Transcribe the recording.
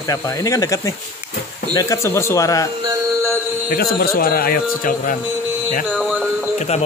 Apa? Ini kan dekat nih, dekat sumber suara ayat suci Al-Quran, ya. Kita bawa.